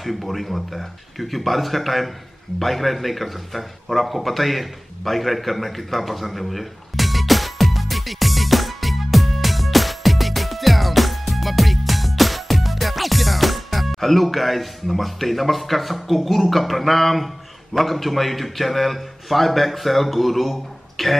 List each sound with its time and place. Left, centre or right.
0.0 s a man's voice: centre
2.6 s a sound: centre
17.7 s a man's voice: centre